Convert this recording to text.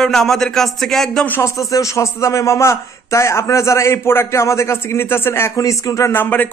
আমাদের কাছ থেকে একদম সস্তা চেয়েও সস্তা দামে মামা। তাই আপনারা যারা এই প্রোডাক্টটি আমাদের কাছ থেকে নিতে চাচ্ছেন, এখন স্ক্রিনটার নাম্বারে।